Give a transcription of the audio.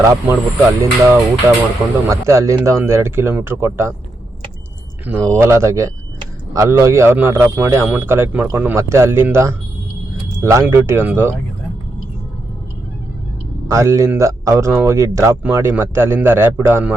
Drop ಮಾಡಿಬಿಟ್ಟು ಅಲ್ಲಿಂದ ಊಟ ಮಾಡಿಕೊಂಡು ಮತ್ತೆ ಅಲ್ಲಿಂದ ಒಂದು 2 ಕಿಲೋಮೀಟ್ರ್ ಕೊಟ್ಟ ಓಲಾದಾಗೆ. ಅಲ್ಲೋಗಿ ಅವ್ರನ್ನ ಡ್ರಾಪ್ ಮಾಡಿ ಅಮೌಂಟ್ ಕಲೆಕ್ಟ್ ಮಾಡಿಕೊಂಡು ಮತ್ತೆ ಅಲ್ಲಿಂದ ಲಾಂಗ್ ಡ್ಯೂಟಿ ಒಂದು, ಅಲ್ಲಿಂದ ಅವ್ರನ್ನ ಹೋಗಿ ಡ್ರಾಪ್ ಮಾಡಿ ಮತ್ತೆ ಅಲ್ಲಿಂದ ರ್ಯಾಪಿಡೋ ಆನ್.